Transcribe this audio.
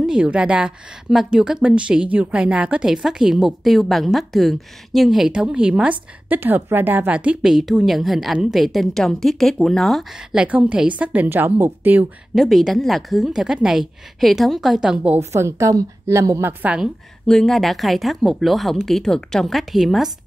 Hiệu radar. Mặc dù các binh sĩ Ukraine có thể phát hiện mục tiêu bằng mắt thường, nhưng hệ thống HIMARS tích hợp radar và thiết bị thu nhận hình ảnh vệ tinh trong thiết kế của nó lại không thể xác định rõ mục tiêu nếu bị đánh lạc hướng theo cách này. Hệ thống coi toàn bộ phần công là một mặt phẳng. Người Nga đã khai thác một lỗ hổng kỹ thuật trong cách HIMARS.